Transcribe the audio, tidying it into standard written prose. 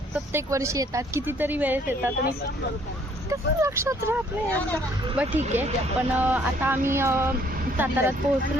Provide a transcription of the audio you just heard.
प्रत्येक वर्षी येतात, कितीतरी वेळेस येतात आणि कसं लक्षात राहत नाही आता. बरं, ठीक आहे. पण आता आम्ही साताऱ्यात पोहोचलो.